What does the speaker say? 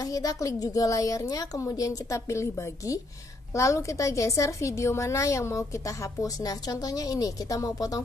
Nah, kita klik juga layarnya, kemudian kita pilih bagi. Lalu kita geser video mana yang mau kita hapus. Nah, contohnya ini, kita mau potong